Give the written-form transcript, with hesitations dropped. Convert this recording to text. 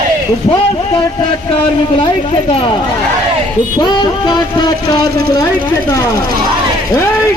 దుబ్బాస్ contract కార్మికుల ఐక్యత! దుబ్బాస్ contract కార్మికుల ఐక్యత! ఏయ్!